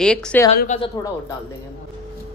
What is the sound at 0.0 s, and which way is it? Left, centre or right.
Speech, centre.